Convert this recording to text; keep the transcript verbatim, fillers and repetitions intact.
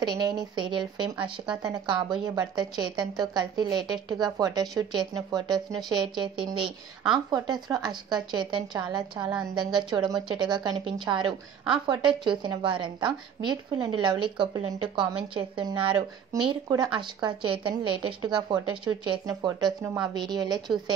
Trinayani serial fame Ashika తన కాబోయే భర్త చేతన్తో కలిసి లేటెస్ట్గా ఫోటోషూట్ చేసిన ఫొటోస్ను షేర్ చేసింది. ఆ ఫొటోస్లో అషిక చేతన్ చాలా చాలా అందంగా చూడముచ్చటగా కనిపించారు. ఆ ఫొటోస్ చూసిన వారంతా beautiful and lovely couple అంటూ కామెంట్ చేస్తున్నారు. మీరు కూడా అషిక చేతన్ లేటెస్ట్గా ఫోటోషూట్ చేసిన ఫొటోస్ను మా వీడియోలో చూసే.